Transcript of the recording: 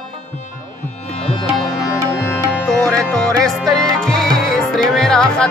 تورې تورې سترګې سرې.